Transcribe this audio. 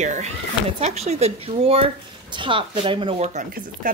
Here, and it's actually the drawer top that I'm going to work on because it's got